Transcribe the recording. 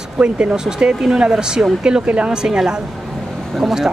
Cuéntenos, usted tiene una versión, ¿qué es lo que le han señalado? ¿Cómo está?